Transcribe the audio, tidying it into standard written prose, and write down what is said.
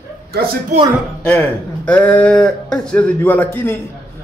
Kasipul siwezi jua lakini.